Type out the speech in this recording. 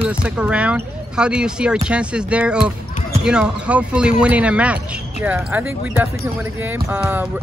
The second round, how do you see our chances there of, hopefully winning a match? Yeah, I think we definitely can win a game.